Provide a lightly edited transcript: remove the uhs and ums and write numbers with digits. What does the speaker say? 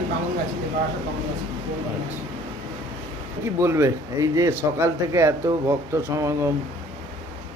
বামনগাছিতে, বারাসাত বামনগাছি। কি বলবে, এই যে সকাল থেকে এত ভক্ত সমাগম?